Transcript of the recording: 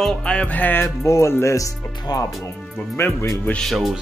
I have had more or less a problem remembering which shows